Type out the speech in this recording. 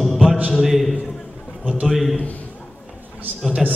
Бачили оте.